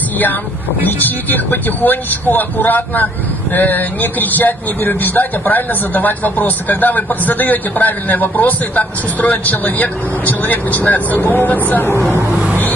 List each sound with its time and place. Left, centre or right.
0.8 s speech: left